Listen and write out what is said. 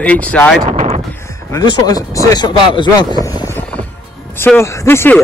Each side. And I just want to say something about as well. So this here.